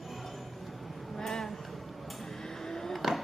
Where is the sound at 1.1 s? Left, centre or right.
Centre.